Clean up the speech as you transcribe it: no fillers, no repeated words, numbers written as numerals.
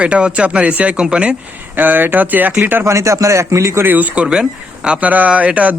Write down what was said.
এটা হচ্ছে আপনার এসিআই কোম্পানির। এটা হচ্ছে 1 লিটার পানিতে আপনারা 1 মিলি করে ইউজ করবেন। আপনারা এটা।